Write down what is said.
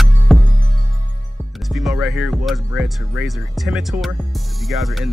This female right here was bred to Razor Timitor. If you guys are in